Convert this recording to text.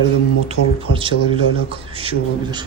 Motor parçalarıyla alakalı bir şey olabilir.